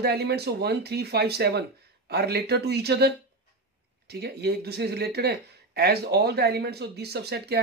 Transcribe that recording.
The elements of 1 3 5 7 are related to each other, ठीक है, ये एक दूसरे से रिलेटेड है। As all the elements of this subset क्या।